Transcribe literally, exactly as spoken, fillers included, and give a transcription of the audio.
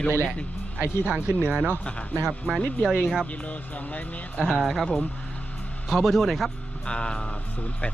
เลยแหละ ไอที่ทางขึ้นเหนือเนาะนะครับ มานิดเดียวเองครับ กิโลสองร้อยเมตร อ่าครับผม ขอเบอร์โทรหน่อยครับ อ่าศูนย์แปด